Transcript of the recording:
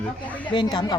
เวรกรรมก็